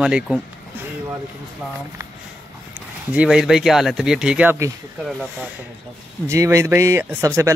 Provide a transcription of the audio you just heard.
वालेकुम। जी वालेकुम सलाम। जी वहीद भाई, क्या हाल है? तबीयत ठीक है आपकी? शुक्र अल्लाह पाक का। जी वहीद भाई, सबसे पहले।